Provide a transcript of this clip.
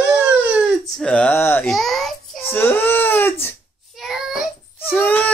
Suds! Suds! Suds!